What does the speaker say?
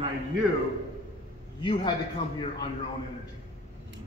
I knew you had to come here on your own energy.